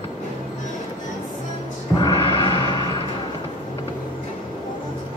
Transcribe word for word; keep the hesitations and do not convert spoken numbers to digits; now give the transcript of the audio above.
(no speech)